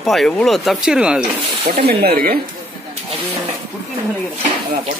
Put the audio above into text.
அப்பா எவ்வளோ தப்பிச்சிருக்கும் அது. பொட்டை மீன் மாதிரி இருக்கு. அது குட்டி நினைக்கிறேன். அதான்.